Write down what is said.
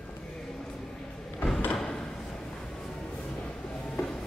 (no speech)